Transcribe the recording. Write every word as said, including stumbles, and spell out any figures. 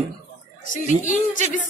Şimdi ince bir